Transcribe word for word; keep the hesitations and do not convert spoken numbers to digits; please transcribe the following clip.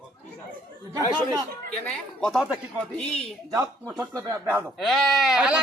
এই শুনিস, কেনে? কথাটা কি কদি? কি? যাও, তোমার ছোট করে বেহা দাও। হ্যাঁ।